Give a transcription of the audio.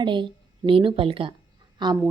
నేను పలికా. ఆ.